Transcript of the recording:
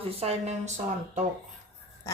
สิใส่1 ช้อนโต๊ะ